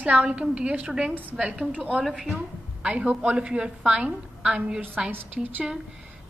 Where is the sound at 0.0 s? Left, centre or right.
Right.